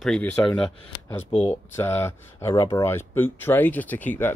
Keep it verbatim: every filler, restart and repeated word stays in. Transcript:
Previous owner has bought uh, a rubberized boot tray just to keep that